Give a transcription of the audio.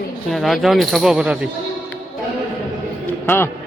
ત્યાં રાજાઓની સભા ભરાતી. હા.